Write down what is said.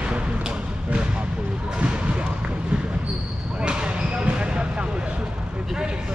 Very important. It's very hard for you to like get lost, like you can actually.